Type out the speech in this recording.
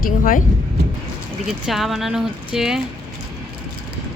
হয়। এদিকে চা বানানো হচ্ছে।